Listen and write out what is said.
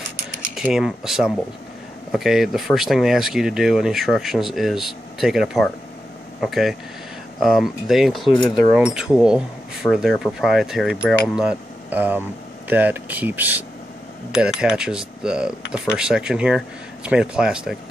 Came assembled. Okay, the first thing they ask you to do in the instructions is take it apart. Okay, they included their own tool for their proprietary barrel nut that attaches the first section here. It's made of plastic.